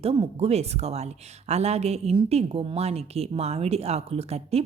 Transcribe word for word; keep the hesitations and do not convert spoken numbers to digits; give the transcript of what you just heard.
ముగ్గు వేసుకోవాలి. అలాగే ఇంటి గుమ్మానికి మామిడి ఆకులు కట్టి.